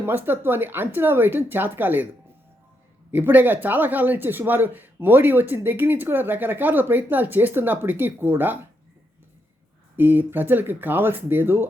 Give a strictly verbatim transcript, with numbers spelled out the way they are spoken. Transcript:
మనస్తత్వాన్ని అంచనా వేయటం చేతకాలేదు. ఇప్పుడేగా చాలా కాలం నుంచి సుమారు మోడీ వచ్చిన దగ్గర నుంచి కూడా రకరకాల ప్రయత్నాలు చేస్తున్నప్పటికీ కూడా ఈ ప్రజలకు కావాల్సింది ఏదో.